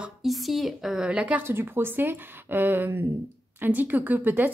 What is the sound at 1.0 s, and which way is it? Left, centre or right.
Speech, right.